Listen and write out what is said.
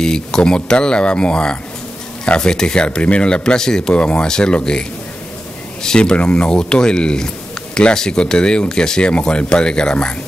Y como tal la vamos a festejar, primero en la plaza y después vamos a hacer lo que siempre nos gustó, el clásico Te Deum que hacíamos con el padre Caramán.